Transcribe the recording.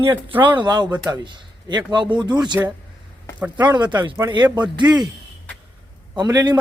અન્ય ત્રણ વાવ બતાવીશ. એક વાવ બહુ દૂર છે, પણ ત્રણ બતાવીશ. પણ એ બધી અમરેલીમાં.